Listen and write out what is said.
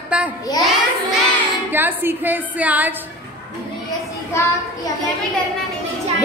लगता है? Yes ma'am. क्या सीखे इससे आज? हमने ये सीखा कि हमें डरना नहीं चाहिए।